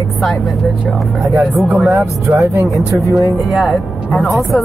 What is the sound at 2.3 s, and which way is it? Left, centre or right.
Speech, right.